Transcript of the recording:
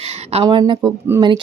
আমার না খুব মানে।